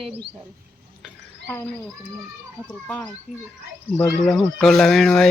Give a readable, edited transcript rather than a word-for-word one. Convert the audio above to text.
એ બિચારું ખાય નહીં, નકરું પાણી પીવે. બગલો હું ટોલા વેણવા.